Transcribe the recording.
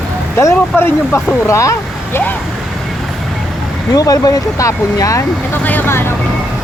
Dala mo pa rin yung basura? Yeah! Hindi mo pa ba natatapon yan? Ito kayo, Manong.